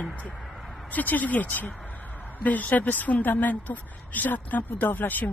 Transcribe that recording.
Przecież wiecie, że bez fundamentów żadna budowla się